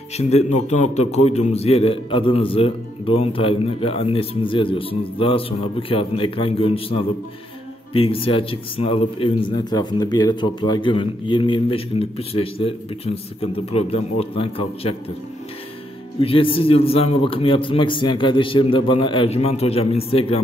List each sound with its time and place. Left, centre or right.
0.2 s speech: left
16.2 s speech: left